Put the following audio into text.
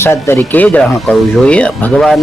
પ્રસાદ તરીકે ગ્રહણ કરવું જોઈએ. ભગવાન.